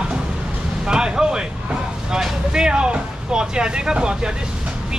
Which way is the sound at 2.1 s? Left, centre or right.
Centre.